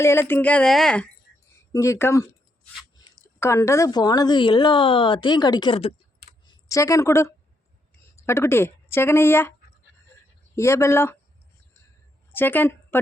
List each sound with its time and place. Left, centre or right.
0.0 s a woman's voice: centre
12.3 s a woman's voice: centre